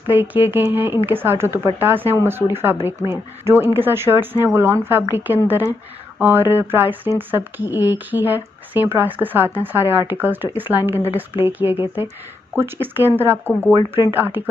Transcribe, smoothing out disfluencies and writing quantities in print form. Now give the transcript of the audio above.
Display किए गए हैं। इनके साथ जो दुपट्टास हैं वो मसूरी फैब्रिक में हैं। जो इनके साथ शर्ट्स हैं वो लॉन फैब्रिक के अंदर हैं और प्राइस रेंज सबकी एक ही है, सेम प्राइस के साथ हैं सारे आर्टिकल्स जो इस लाइन के अंदर डिस्प्ले किए गए थे। कुछ इसके अंदर आपको gold print article.